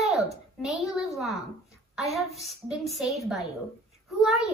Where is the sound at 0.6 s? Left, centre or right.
Centre.